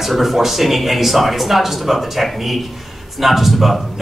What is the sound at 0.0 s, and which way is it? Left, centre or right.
A man's voice, centre.